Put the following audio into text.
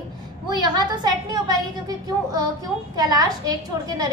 वो यहाँ तो सेट नहीं हो पाएगी, क्योंकि क्यों कैलाश एक छोड़ के।